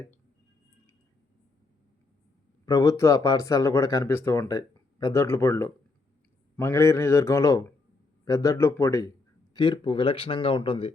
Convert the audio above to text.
ప్రభుత్వ పాఠశాలలు కూడా కనిపిస్తూ ఉంటాయి పెదవడ్లపూడిలో. మంగళగిరి నియోజకవర్గంలో పెదవడ్లపూడి తీర్పు విలక్షణంగా ఉంటుంది.